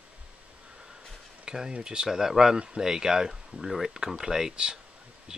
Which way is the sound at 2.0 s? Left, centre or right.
Centre.